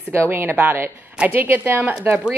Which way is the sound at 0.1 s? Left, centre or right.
Right.